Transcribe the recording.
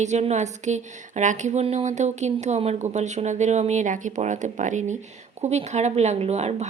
এই জন্য আজকে রাখি পূর্ণিমাতেও কিন্তু আমার গোপাল সোনাদেরও আমি রাখি পরাতে পারিনি, খুবই খারাপ লাগলো। আর।